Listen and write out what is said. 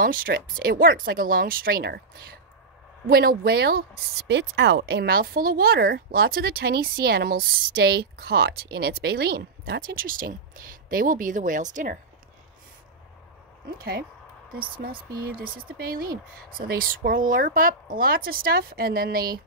Strips. It works like a long strainer. When a whale spits out a mouthful of water, lots of the tiny sea animals stay caught in its baleen. That's interesting. They will be the whale's dinner. Okay, this is the baleen. So they slurp up lots of stuff and then they